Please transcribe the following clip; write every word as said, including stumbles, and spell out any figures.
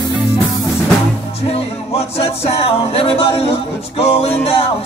Children, what's that sound? Everybody look what's going down.